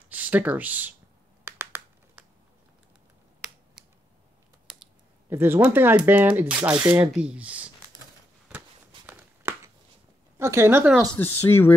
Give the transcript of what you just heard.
Stickers. If there's one thing I ban, it is I ban these. Okay, nothing else to see really.